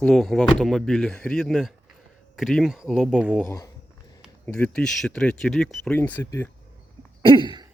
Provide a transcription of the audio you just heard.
Скло в автомобілі рідне, крім лобового. 2003 рік, в принципі.